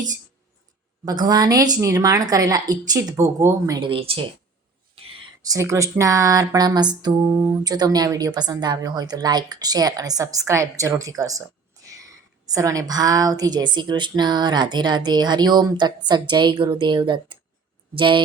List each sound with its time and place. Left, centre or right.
1.0 s a woman's voice: centre